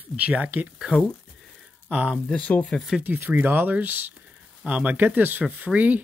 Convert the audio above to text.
Jacket coat. This sold for $53. I got this for free.